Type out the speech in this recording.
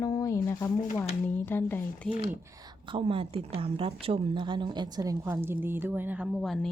อยนะคะ เมื่อวานนี้ท่านใดที่เข้ามาติดตามรับชมนะคะ น้องแอดแสดงความยินดีด้วยนะคะ เมื่อวานนี้